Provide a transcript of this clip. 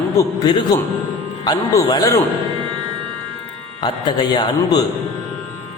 அன்பு பெருகும், அன்பு வளரும். அத்தகைய அன்பு.